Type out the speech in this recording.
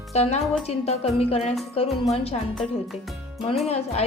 तणाव व चिंता कमी करून मन शांत ठेवते. म्हणूनच.